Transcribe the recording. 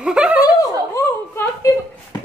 Oh, coffee.